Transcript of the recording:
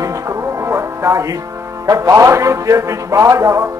Viņš krūgotājs, kad pārvilcies viņš mājā.